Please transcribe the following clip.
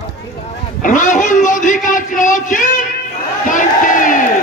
राहुल लोधी का चुनाव चिन्ह साइकिल।